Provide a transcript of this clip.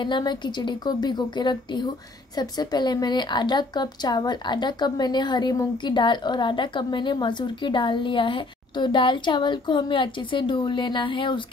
ना मैं खिचड़ी को भिगो के रखती हूँ। सबसे पहले मैंने आधा कप चावल, आधा कप मैंने हरी मूंग की दाल और आधा कप मैंने मसूर की दाल लिया है। तो दाल चावल को हमें अच्छे से धो लेना है। उसके।